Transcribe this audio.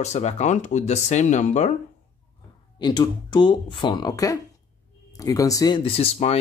WhatsApp account with the same number into two phone. Okay, you can see this is my